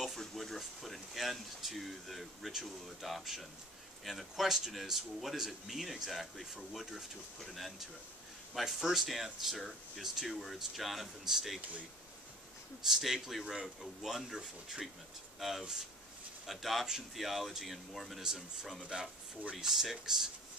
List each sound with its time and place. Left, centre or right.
0.2 s speech: centre
8.8 s speech: centre
12.8 s a man's voice: centre
18.9 s speech: right
19.6 s a man's voice: centre